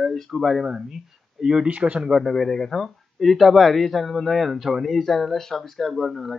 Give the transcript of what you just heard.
यसको बारेमा हामी यो डिस्कसन गर्न गइरहेका छौँ। यदि तपाईँहरू यो च्यानलमा नयाँ हुनुहुन्छ भने यो च्यानललाई सब्सक्राइब गर्नुहोला।